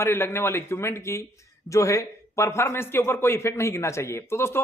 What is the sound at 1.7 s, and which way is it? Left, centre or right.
A man's voice, left.